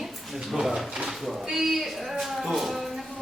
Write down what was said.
Ти не